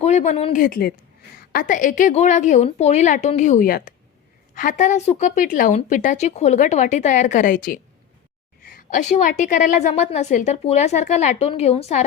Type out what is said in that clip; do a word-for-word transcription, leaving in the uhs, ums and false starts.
गोळे बनवून घेतलेत. आता एक एक गोळा घेऊन पोळी लाटून घेऊयात. हाताला सुकं पीठ लावून पिठाची खोलगट वाटी तयार करायची. अशी वाटी करायला जमत नसेल तर पुऱ्यासारखा लाटून घेऊन सारा.